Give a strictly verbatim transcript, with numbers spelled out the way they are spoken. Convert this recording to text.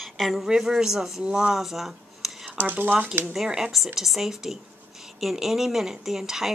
and rivers of lava are blocking their exit to safety. In any minute, the entire